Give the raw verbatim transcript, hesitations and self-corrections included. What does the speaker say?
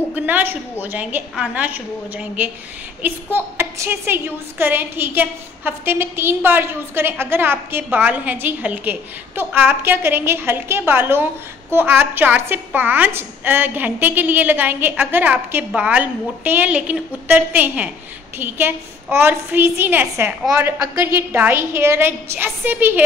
उगना शुरू हो जाएंगे, आना शुरू हो जाएंगे। इसको अच्छे से यूज़ करें, ठीक है। हफ्ते में तीन बार यूज़ करें। अगर आपके बाल हैं जी हल्के तो आप क्या करेंगे, हल्के बालों को आप चार से पाँच घंटे के लिए लगाएंगे। अगर आपके बाल मोटे हैं लेकिन उतरते हैं, ठीक है, और फ्रीजीनेस है, और अगर ये डाई हेयर है, जैसे भी हेयर।